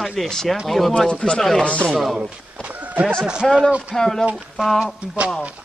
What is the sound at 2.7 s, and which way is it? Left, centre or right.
Horse, right.